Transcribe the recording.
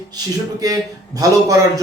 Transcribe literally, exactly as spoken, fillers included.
শিশুটিকে ভালো করার।